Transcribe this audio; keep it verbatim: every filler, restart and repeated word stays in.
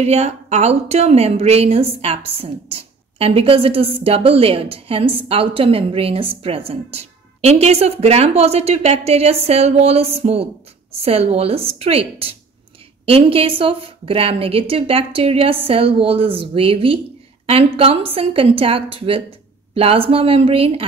Outer membrane is absent, and because it is double layered, hence outer membrane is present. In case of gram-positive bacteria, cell wall is smooth, cell wall is straight. In case of gram-negative bacteria, cell wall is wavy and comes in contact with plasma membrane.